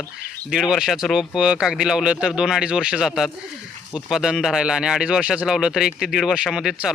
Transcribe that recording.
1.5 वर्षाचं रोप कागदी लावलं तर 2-2.5 वर्ष जातात उत्पादन धरायला आणि 2.5 वर्षाचं लावलं तर 1 ते 1.5 वर्षामध्येच चालू.